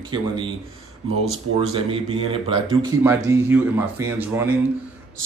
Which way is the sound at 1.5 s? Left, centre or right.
Centre.